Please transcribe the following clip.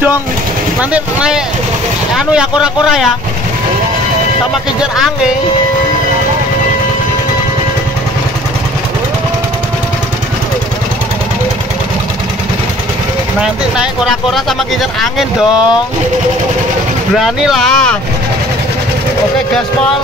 Dong, nanti naik anu ya, kora-kora ya, sama kincir angin. Nanti naik kora-kora sama kincir angin dong. Beranilah. Oke, gaspol.